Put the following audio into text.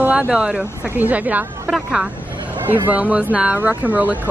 Eu adoro. Só que a gente vai virar pra cá e vamos na Rock and Roller.